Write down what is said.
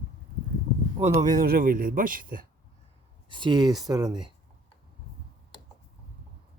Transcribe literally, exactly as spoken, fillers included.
Воно він вже виліз, бачите? З цієї сторони.